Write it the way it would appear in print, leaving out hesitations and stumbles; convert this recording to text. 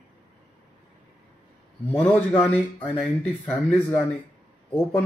మనోజ్ కానీ ఆయన ఇంటి ఫ్యామిలీస్ కానీ ఓపెన్.